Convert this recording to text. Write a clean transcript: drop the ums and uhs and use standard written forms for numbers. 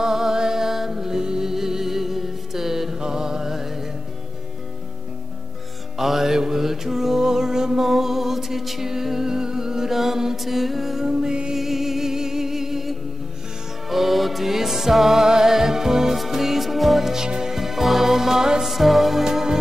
I am lifted high, I will draw a multitude unto me. Oh, disciples, please watch, oh my soul.